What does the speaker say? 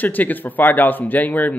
Your tickets for $5 from January